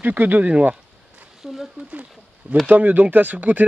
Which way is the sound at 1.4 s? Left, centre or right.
Centre.